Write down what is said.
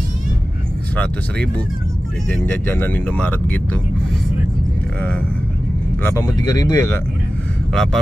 100.000 jajan-jajanan Indomaret gitu. 83.000 ya, Kak.